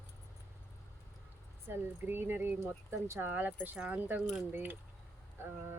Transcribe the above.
అసలు గ్రీనరీ మొత్తం చాలా ప్రశాంతంగా ఉంది.